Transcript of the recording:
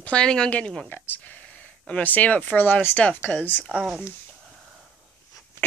Planning on getting one, guys. I'm gonna save up for a lot of stuff, because,